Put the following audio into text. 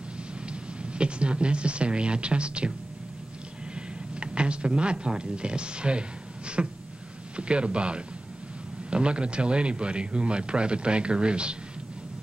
It's not necessary. I trust you. As for my part in this... Hey, forget about it. I'm not going to tell anybody who my private banker is.